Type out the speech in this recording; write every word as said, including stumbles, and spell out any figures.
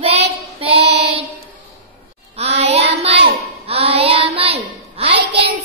Wet pet. I am I, I am I, I can.